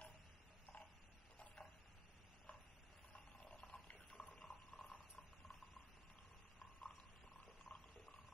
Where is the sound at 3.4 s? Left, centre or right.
Left.